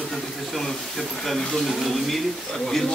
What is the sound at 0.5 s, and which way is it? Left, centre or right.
Speech, centre.